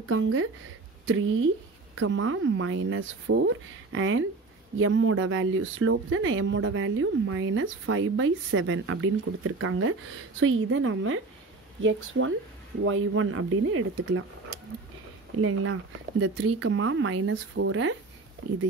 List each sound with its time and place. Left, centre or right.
0.1 s speech: right
15.3 s speech: right